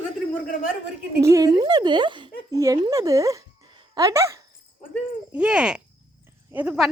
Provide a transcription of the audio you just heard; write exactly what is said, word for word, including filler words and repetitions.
முறுக்கிற மாதிரி முறுக்கி. என்னது என்னது? அட, ஏன் எதுவும் பண்ண?